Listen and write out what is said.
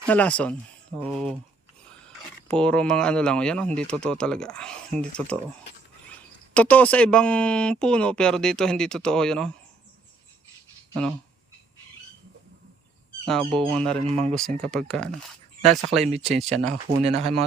Nalason. So, puro mga ano lang. Yan oh, hindi totoo talaga. Hindi totoo. Totoo sa ibang puno pero dito hindi totoo yun oh. Ano? Nabunga na rin ng mangosteen kapag ka, ano. Dahil sa climate change yan, nahuni na kay mga.